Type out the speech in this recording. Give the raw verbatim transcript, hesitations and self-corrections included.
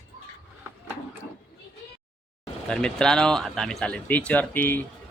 तर मित्रांनो, आता आम्ही चालले बीचवरती.